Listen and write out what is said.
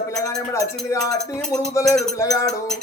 పిల్లగాని వచ్చింది కాబట్టి మునుగుతలేడు పిల్లగాడు.